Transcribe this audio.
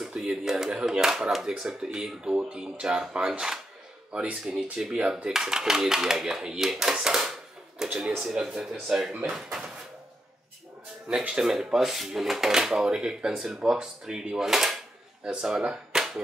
तो ये दिया गया है। यहाँ पर आप देख सकते हो 1 2 3 4 5 और इसके नीचे भी आप देख सकते हो ये दिया गया है, ये ऐसा। तो चलिए इसे रख देते हैं साइड में। नेक्स्ट है मेरे पास यूनिकॉर्न का और एक pencil box 3D वाला, ऐसा वाला।